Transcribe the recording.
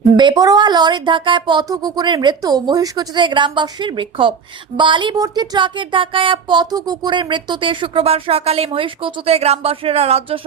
বেপরোয়া লরির ধাক্কায় পথ কুকুরের মৃত্যু, মহিষকুচিতে গ্রামবাসীর বিক্ষোভ। বালি ভর্তি ট্রাকের ধাক্কায় এক পথ কুকুরের মৃত্যুতে শুক্রবার সকালে মহিষকুচিতে গ্রামবাসীরা রাজ্য